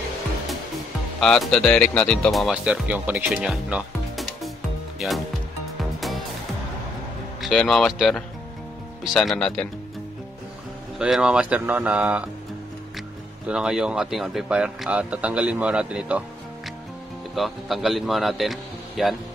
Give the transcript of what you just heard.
At direct natin to mga master, yung connection niya, no? Yan. So yan mga master, umpisa na natin. So yan mga master, no, na ito na nga yung ating amplifier. At tatanggalin muna natin ito. Ito, tatanggalin muna natin. Yan.